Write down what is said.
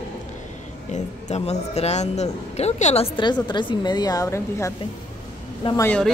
Estamos esperando. Creo que a las 3 o 3:30 abren, fíjate. La mayoría.